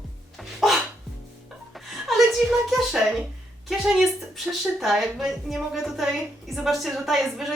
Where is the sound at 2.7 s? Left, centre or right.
Centre.